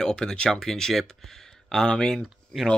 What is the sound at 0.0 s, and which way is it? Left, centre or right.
Speech, centre.